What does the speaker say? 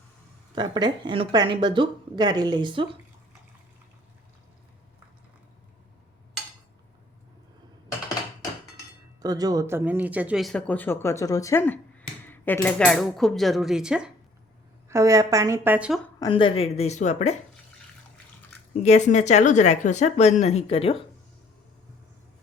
તો આપણે એનું પાણી બધું ગાળી લઈશું. તો જુઓ, તમે નીચે જોઈ શકો છો કચરો છે ને, એટલે ગાળવું ખૂબ જરૂરી છે. હવે આ પાણી પાછું અંદર રેડી દઈશું આપણે. ગેસ મેં ચાલુ જ રાખ્યો છે, બંધ નહીં કર્યો.